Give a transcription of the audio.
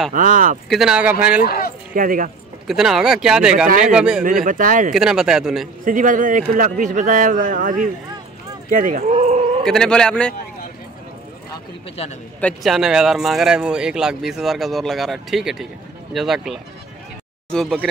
हाँ। कितना होगा फाइनल? क्या देगा? कितना होगा, क्या देगा? मेरे को अभी मैंने बताया। कितना बताया तूने? सीधी बात 1,20,000 बताया, अभी क्या देगा? कितने बोले आपने? आखिरी 95। 95,000 मांग रहा है वो, 1,20,000 का जोर लगा रहा है। ठीक है ठीक है, जज़ाकल्लाह। दो बकरे।